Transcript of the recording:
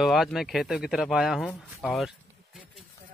तो आज मैं खेतों की तरफ आया हूँ और।